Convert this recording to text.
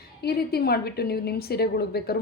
ಈ ರೀತಿ ಮಾಡಿಬಿಟ್ಟು ನೀವು ನಿಮ್ಮ ಸೀರೆಗಳಿಗೆ ಬೇಕಾದ್ರೂ.